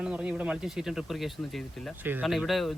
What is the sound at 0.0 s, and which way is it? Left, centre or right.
Speech, centre.